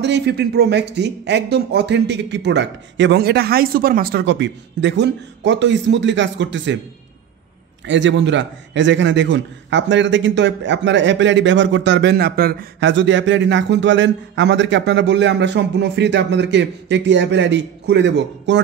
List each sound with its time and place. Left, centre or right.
0.0 s a man's voice: right
7.8 s a man's voice: right